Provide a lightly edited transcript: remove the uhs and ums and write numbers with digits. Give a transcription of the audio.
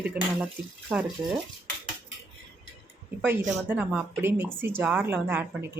இருக்குன்னு நல்லா திக்காக இருக்குது. இப்போ இதை வந்து நம்ம அப்படியே மிக்சி ஜாரில் வந்து ஆட் பண்ணிக்கலாம்.